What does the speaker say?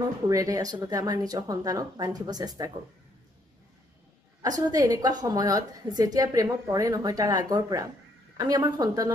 সুৰেৰে আচলতে আমাৰ নিজৰ সন্তানক বান্ধিব চেষ্টা কৰোঁ। আচলতে এনেকুৱা সময়ত যেতিয়া প্ৰেমত পৰে নহয়, তাৰ আগৰ পৰা আমি আমাৰ সন্তানক।